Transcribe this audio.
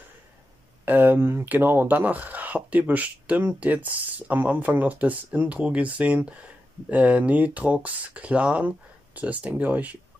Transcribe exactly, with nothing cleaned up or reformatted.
Ähm, genau, und danach habt ihr bestimmt jetzt am Anfang noch das Intro gesehen, äh, Netrox Clan. Zuerst denkt ihr euch,